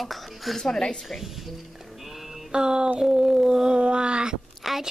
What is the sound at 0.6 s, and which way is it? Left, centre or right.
Speech, centre.